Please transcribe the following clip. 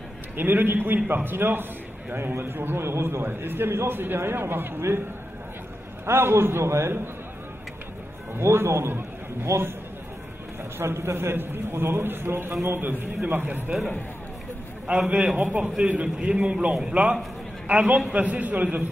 Et Melody Queen par Tinors. Derrière, on a Turgeon et Rose Laurel. Et ce qui est amusant, c'est derrière, on va retrouver un Rose Laurel, Rose Orneau. Le grand un cheval tout à fait atypique, Rose Orneau, qui sous l'entraînement de Philippe de Marcastel, avait remporté le prix Edmond Blanc en plat avant de passer sur les obstacles.